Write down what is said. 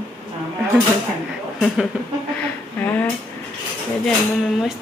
હા, મમ્મી મસ્ત.